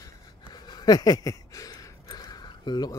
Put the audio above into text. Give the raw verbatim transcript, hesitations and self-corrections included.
Look.